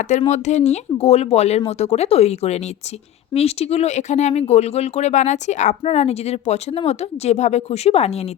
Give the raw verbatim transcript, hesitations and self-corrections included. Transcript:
হাতের মধ্যে নিয়ে গোল বলের মতো করে তৈরি করে নিচ্ছি। মিষ্টিগুলো এখানে আমি গোল গোল করে বানাচ্ছি, আপনারা নিজেদের পছন্দ মতো যেভাবে খুশি বানিয়ে নিতে।